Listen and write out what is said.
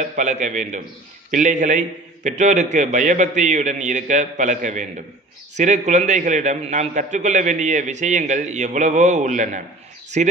பழக்க வேண்டும். பிள்ளைகளை பெற்றோருக்கு பயபக்தியுடன் இருக்க பழக்க வேண்டும். சிறு குழந்தைகளிடம் நாம் கற்றுக்கொள்ள வேண்டிய விஷயங்கள் எவ்வளவோ உள்ளன. சிறு